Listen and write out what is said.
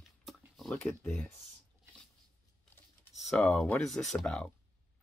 Look at this. So, what is this about?